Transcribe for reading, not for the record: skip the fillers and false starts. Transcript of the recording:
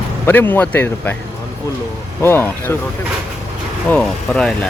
ಬರೀ 35 ರೂಪಾಯಿ. ಒಂದು ಫುಲ್ಲು. ಎರಡು ರೊಟ್ಟಿ. ಓ, ಪರವಾಗಿಲ್ಲ.